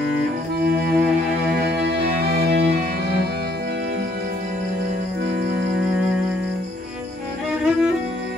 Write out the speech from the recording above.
(no speech)